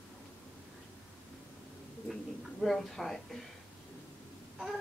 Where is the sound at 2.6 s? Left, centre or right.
Centre.